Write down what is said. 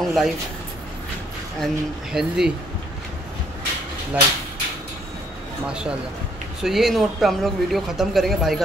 Life and healthy life, माशाल्लाह। सो ये note पे हम लोग वीडियो ख़त्म करेंगे। भाई का।